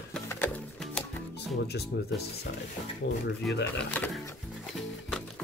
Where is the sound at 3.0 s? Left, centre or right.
Left.